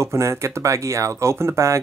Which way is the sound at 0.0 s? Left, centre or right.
Right.